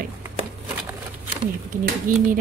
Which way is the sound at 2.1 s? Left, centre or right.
Right.